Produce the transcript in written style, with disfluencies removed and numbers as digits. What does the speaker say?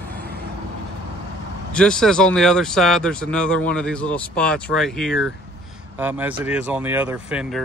Just as on the other side, there's another one of these little spots right here, as it is on the other fender.